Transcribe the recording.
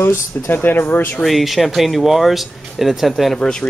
The 10th anniversary Champagne Noirs, and the 10th anniversary